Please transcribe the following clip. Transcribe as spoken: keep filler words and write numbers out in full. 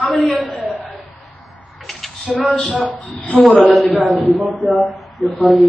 عمليا شمال شرق حورة للي بيعرف المنطقة، القرية.